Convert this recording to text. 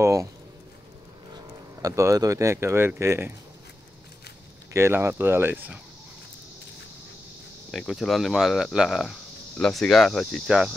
A todo esto que tiene que ver que es la naturaleza. Escucha los animales, la cigarra, chicharra.